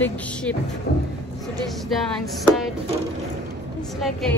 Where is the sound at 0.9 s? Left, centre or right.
Left.